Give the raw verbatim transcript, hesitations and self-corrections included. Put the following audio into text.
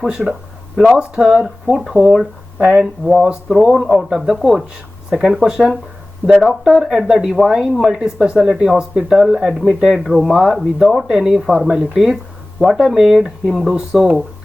Pushed, lost her foothold and was thrown out of the coach. Second question. The doctor at the Divine Multispeciality Hospital admitted Roma without any formalities. What made him do so?